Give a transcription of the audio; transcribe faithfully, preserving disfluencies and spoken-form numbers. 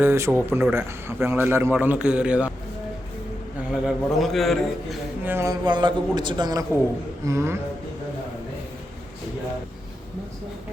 ഷോപ്പുണ്ട് ഇവിടെ. അപ്പോൾ ഞങ്ങളെല്ലാവരും പാടെ ഒന്ന് കയറിയതാണ്. ഞങ്ങളെല്ലാവരും പാടെ ഒന്ന് കയറി ഞങ്ങൾ വെള്ളമൊക്കെ കുടിച്ചിട്ട് അങ്ങനെ പോകും. ഉം.